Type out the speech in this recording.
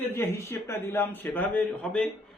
যে হিসেবটা দিলাম সেভাবে হবে।